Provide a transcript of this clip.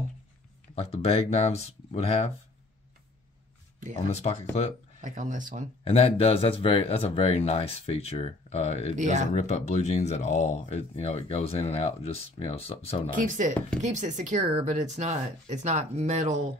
Like the Begg knives would have on this pocket clip. Like on this one. And that does, that's a very nice feature. It doesn't rip up blue jeans at all. It, you know, it goes in and out just, you know, so nice. Keeps it secure, but it's not metal.